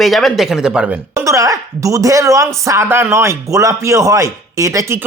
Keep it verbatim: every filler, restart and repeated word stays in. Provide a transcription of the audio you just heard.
পেয়ে যাবেন, দেখে নিতে পারবেন। বন্ধুরা, দুধের রং সাদা নয়, গোলাপিও হয়, এটা কি?